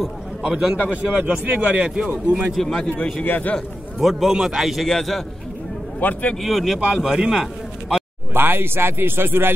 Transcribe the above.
अब जनताको सेवा जसले गरेको थियो ऊ मान्छे माथि गइसकेको छ, भोट बहुमत आइसकेको छ। प्रत्येक यो नेपालभरिमा भाइ साथी ससुराली।